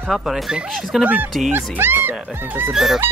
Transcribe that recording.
But I think she's going to be Daisy instead. I think that's a better